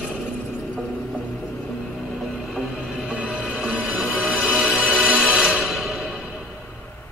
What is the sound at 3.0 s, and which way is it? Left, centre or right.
Music, centre.